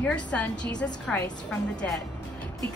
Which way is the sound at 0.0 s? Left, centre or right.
Centre.